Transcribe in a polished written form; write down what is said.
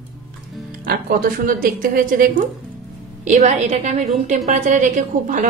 আর কত সুন্দর দেখতে হয়েছে দেখুন। এবার এটাকে আমি রুম টেম্পারেচারে রেখে খুব ভালো।